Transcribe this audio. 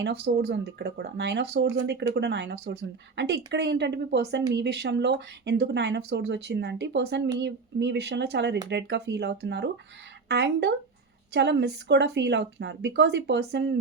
Of swords ఉంది ఇక్కడ కూడా. Nine of swords ఉంది. ఇక్కడ కూడా nine of swords ఉంది. అంటే ఇక్కడ ఏంటంటే మీ పర్సన్ మీ విషయంలో ఎందుకు nine of swords వచ్చిందంటే, ఈ పర్సన్ మీ విషయంలో చాలా రిగ్రెట్గా ఫీల్ అవుతున్నారు. అండ్ చాలా మిస్ కూడా ఫీల్ అవుతున్నారు. Because ఈ పర్సన్